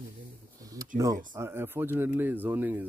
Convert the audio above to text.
No, unfortunately, zoning is